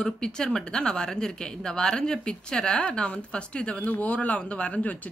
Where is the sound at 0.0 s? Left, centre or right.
Centre.